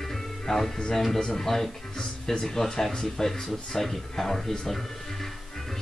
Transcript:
Alakazam doesn't like physical attacks, he fights with psychic power. He's like